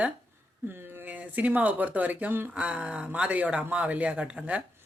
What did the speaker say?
சினிமாவை பொறுத்த வரைக்கும் மாதவியோட அம்மா வெள்ளையாக காட்டுறாங்க.